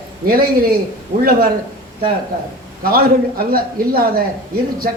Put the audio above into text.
நிலையிலே உள்ளவர். கால்கள் அல்ல இல்லாத இரு.